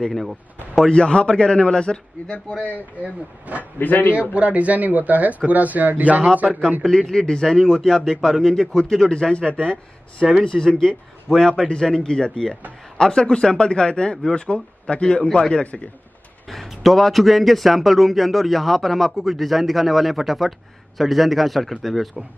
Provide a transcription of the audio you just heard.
देखने को। और यहाँ पर क्या रहने वाला है सर? इधर पूरे डिजाइनिंग पूरा डिजाइनिंग होता है, पूरा यहाँ पर कम्प्लीटली डिजाइनिंग होती है। आप देख पा रहे होंगे इनके खुद के जो डिजाइन रहते हैं 7 सीजन के, वो यहाँ पर डिजाइनिंग की जाती है। आप सर कुछ सैंपल दिखा देते हैं व्यूअर्स को ताकि उनको आइडिया लग सके। तो अब आ चुके हैं इनके सैंपल रूम के अंदर और यहाँ पर हम आपको कुछ डिज़ाइन दिखाने वाले हैं। फटाफट सर डिज़ाइन दिखाना स्टार्ट करते हैं व्यूअर्स को।